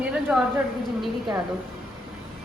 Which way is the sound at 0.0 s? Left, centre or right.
Centre.